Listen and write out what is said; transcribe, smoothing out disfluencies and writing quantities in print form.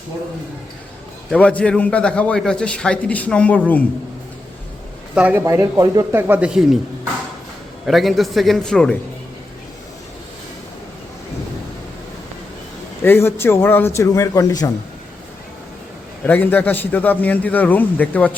এবার যে রুমটা দেখাবো এটা হচ্ছে 37 নম্বর রুম। তার আগে বাইরের করিডোরটা একবার দেখিয়ে নিই। এটা কিন্তু সেকেন্ড ফ্লোরে। এই হচ্ছে ওভারঅল হচ্ছে রুমের কন্ডিশন। এটা কিন্তু একটা শীততাপ নিয়ন্ত্রিত রুম দেখতে পাচ্ছ।